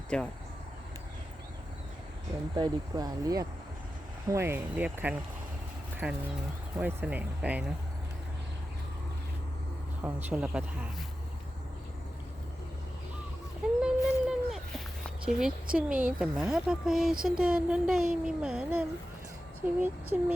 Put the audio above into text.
จอด เดินไปดีกว่าเรียบ ห้วยเรียบคันห้วยแสนงไปเนาะ ของชลประทาน นั่นนั่นนั่นนั่นชีวิตฉันมีแต่หมาพาไปฉันเดินนั้นใดมีหมานำ ชีวิตฉันมี